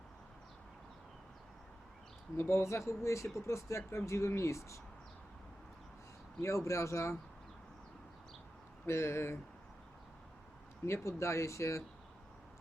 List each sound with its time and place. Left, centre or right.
2.3 s speech: left
6.4 s speech: left
8.9 s speech: left
10.8 s speech: left